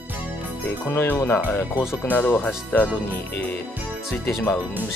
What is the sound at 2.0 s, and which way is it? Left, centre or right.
Speech, left.